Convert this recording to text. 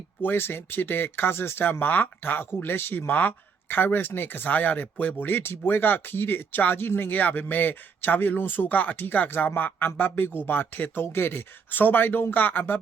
ပွဲစဉ်ဖြစ်တဲ့ကာဇက်စတန်မှာဒါအခုလက်ရှိမှာ Kairat နဲ့ကစားရတဲ့ပွဲပေါ့လေ။ဒီပွဲကခီးတွေအကြာကြီးနှင်ခဲ့ရပေမဲ့ဂျာဗီအလွန်ဆိုကအဓိကကစားသမားအမ်ဘပ်ပေကိုပါထည့်သုံးခဲ့တယ်။အစောပိုင်းတုန်းကအမ်ဘပ်